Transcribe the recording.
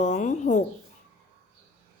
26.